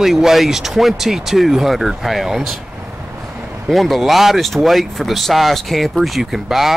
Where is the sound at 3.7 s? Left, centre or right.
Centre.